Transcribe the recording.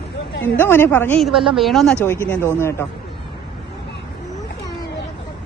എന്താ മോനെ പറഞ്ഞേ? ഇത് വല്ലതും വേണോന്നാ ചോദിക്കുന്നേന്ന് തോന്നുന്നു കേട്ടോ.